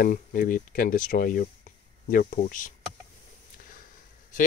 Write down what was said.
Maybe it can destroy your ports. So.